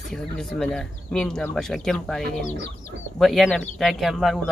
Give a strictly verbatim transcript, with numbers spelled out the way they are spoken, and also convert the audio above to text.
Biz mana mendan boshqa kim qaraydi endi? Bu yana bitta akam bor, u.